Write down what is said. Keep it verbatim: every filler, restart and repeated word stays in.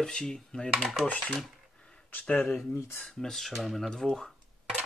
Pierwsi na jednej kości. Cztery, nic, my strzelamy na dwóch.